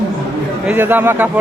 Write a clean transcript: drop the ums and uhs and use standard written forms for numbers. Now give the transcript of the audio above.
এই যে জামা কাপড়।